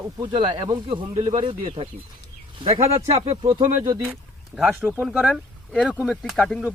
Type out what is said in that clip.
উপজেলা এবং কি হোম ডেলিভারিও দিয়ে থাকি। দেখা যাচ্ছে আপনি প্রথমে যদি ঘাস রোপণ করেন, এরকম একটি কাটিং।